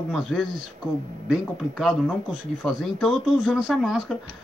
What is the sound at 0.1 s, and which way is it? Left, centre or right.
Speech, centre.